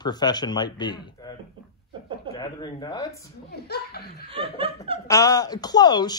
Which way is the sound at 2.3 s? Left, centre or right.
Centre.